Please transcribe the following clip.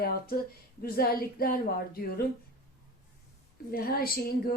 Hayatı, güzellikler var diyorum. Ve her şeyin